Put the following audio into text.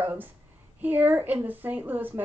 Here in the St. Louis.